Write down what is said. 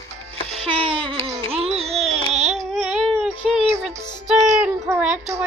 I can't even stand correctly.